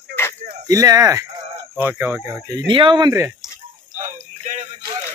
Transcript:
ಇಲ್ಲೇ. Okay okay okay. ನೀ ಯಾವಾಗ ಬಂದ್ರಿ?